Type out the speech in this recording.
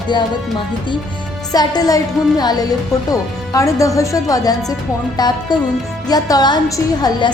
अद्ययावत माहिती, सॅटेलाइटहून मिळालेले फोटो आणि दहशतवाद्यांचे फोन टॅप करून या तळांची हल्ल्या.